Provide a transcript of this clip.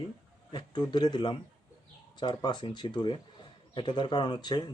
একটু দূরে দিলাম, 4-5 ইঞ্চি দূরে। এটা দেওয়ার কারণ হচ্ছে